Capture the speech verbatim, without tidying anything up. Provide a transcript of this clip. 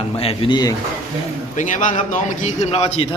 มาแอบอยู่นี่เอง เป็นไงบ้างครับน้องเมื่อกี้ขึ้นรับอาชีพ